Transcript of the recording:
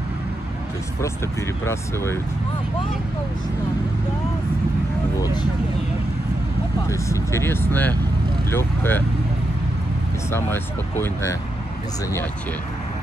То есть просто перебрасывают. Вот. То есть интересное, легкое и самое спокойное занятие.